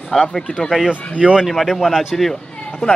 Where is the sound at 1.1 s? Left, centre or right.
Right.